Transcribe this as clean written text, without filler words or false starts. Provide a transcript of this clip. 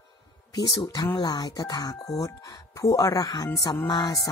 ภิกษุทั้งหลายตถาคต ผู้อรหันต์สัมมาสัม